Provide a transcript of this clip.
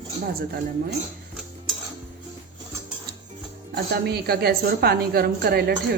भाजत आल्यामुळे. आता मी एका गॅसवर पाणी गरम करायला ठेवलं.